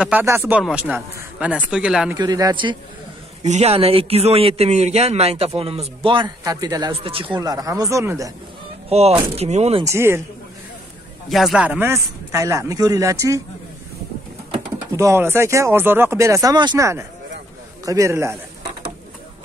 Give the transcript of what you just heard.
Pardasi bor mashinani. Mana stoykalarni ko'ringlarchi. Yurgani 217 ming yurgan, magnitofonimiz bor, torpedalar ustida chexollari ham o'z o'rnida. Xo'p, 2010-yil. Gazlarimiz, taylarni ko'ringlarchi. Xudo xolasa aka, arzonroq qilib berasan mashinani. Qilib beriladi.